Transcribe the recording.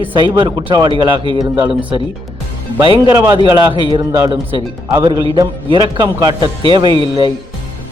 சைபர் குற்றவாளிகளாக இருந்தாலும் சரி, பயங்கரவாதிகளாக இருந்தாலும் சரி, அவர்களிடம் இரக்கம் காட்ட தேவையில்லை.